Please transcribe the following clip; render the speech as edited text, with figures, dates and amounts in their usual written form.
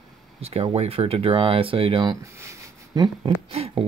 Just gotta wait for it to dry so you don't